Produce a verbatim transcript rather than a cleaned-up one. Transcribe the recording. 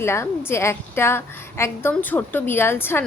যে একটা একদম ছোট্ট বিড়াল ছানা।